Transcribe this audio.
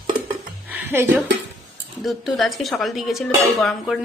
এই যে দুধ টুধ আজকে সকাল দিকে গেছিলো, তাই গরম করে।